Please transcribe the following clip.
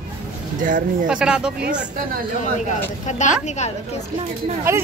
जहर नहीं है। पकड़ा दो प्लीज। दांत निकाल रखे। अरे।